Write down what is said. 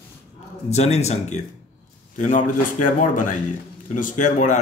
જનીન સંકેત. તો એનો આપણે જો સ્ક્વેર બોર્ડ બનાવીએ તો એનું સ્ક્વેર બોર્ડ.